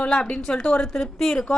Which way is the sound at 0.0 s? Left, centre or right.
Centre.